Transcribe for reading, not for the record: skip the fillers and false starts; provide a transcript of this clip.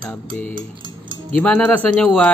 Cabe. Gimana rasanya, Wa?